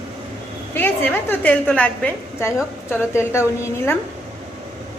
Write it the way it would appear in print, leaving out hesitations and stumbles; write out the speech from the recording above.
ঠিক আছে, এবার তো তেল তো লাগবে, যাই হোক চলো তেলটাও নিয়ে নিলাম।